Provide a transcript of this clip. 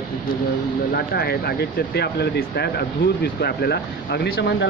लाटा आहेत आगीचे ते आपल्याला दिसत आहेत, धूर दिसतोय आपल्याला. अग्निशमन दल.